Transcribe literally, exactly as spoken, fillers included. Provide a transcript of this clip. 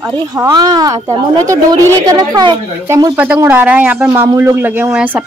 अरे हाँ, तैमूर ने तो डोरी लेकर रखा है। तैमूर पतंग उड़ा रहा है। यहाँ पर मामू लोग लगे हुए हैं सब।